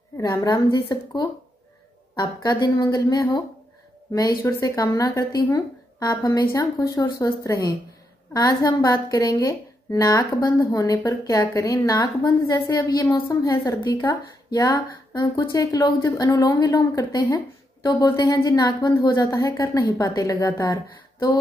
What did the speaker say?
राम राम जी सबको, आपका दिन मंगलमय हो। मैं ईश्वर से कामना करती हूँ आप हमेशा खुश और स्वस्थ रहें। आज हम बात करेंगे नाक बंद होने पर क्या करें। नाक बंद, जैसे अब ये मौसम है सर्दी का, या कुछ एक लोग जब अनुलोम विलोम करते हैं तो बोलते हैं जी नाक बंद हो जाता है, कर नहीं पाते लगातार। तो